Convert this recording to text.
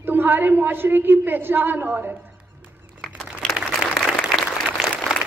तुम्हारे मुआशरे की पहचान औरत।